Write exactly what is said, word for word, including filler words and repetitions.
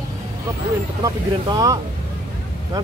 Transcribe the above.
Kok buin petno pinggiran tok.